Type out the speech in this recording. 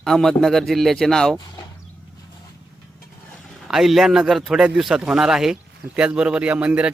अहमदनगर जिल्ह्याचे नाव अहिल्यानगर थोड्या दिवसात होणार आहे. त्याचबरोबर या मंदिराची.